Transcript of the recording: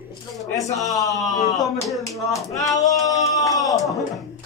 ¡Eso! ¡Bravo!